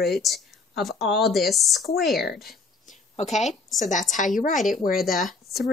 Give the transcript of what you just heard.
Root of all this squared. Okay, so that's how you write it, where the 3